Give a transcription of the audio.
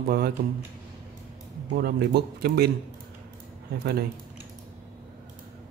Và file modem debug.bin, hai file này.